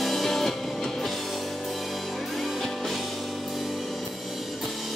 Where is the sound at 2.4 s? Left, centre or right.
Centre.